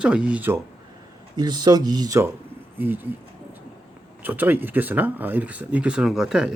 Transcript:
이조. 일석이조. 조자가 이렇게 쓰나? 아, 이렇게 쓰는 것 같아.